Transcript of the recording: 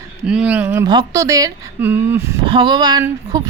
ভক্তদের ভগবান খুব।